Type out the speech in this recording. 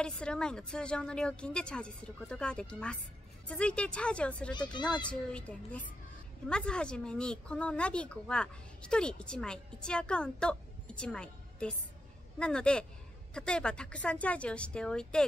りする前の通常の料金でチャージすることができます。続いてチャージをする時の注意点です。まずはじめに、このナビゴは1人1枚、1アカウント1枚です。なので、例えばたくさんチャージをしておいて、